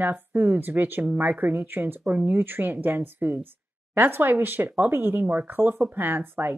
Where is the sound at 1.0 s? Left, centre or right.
Right.